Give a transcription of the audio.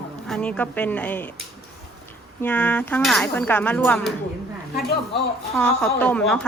อันนี้ก็เป็นไอ้ ญาทั้งหลายเพิ่นก็มาร่วม ห่อข้าวต้มเนาะค่ะ